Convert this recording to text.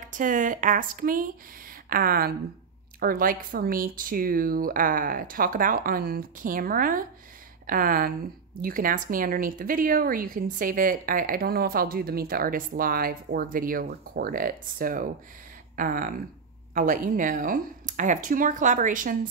To ask me or like for me to talk about on camera, you can ask me underneath the video or you can save it. I don't know if I'll do the Meet the Artist live or video record it. So I'll let you know. I have two more collaborations.